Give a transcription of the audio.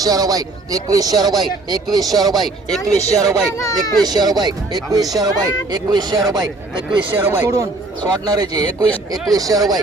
2100 रुपये, 2100 रुपये, 2100 रुपये, 2100 रुपये, 2100 रुपये, 2100 रुपये, 2100 रुपये, 2100 रुपये. सोडणारेचे 2100 रुपये.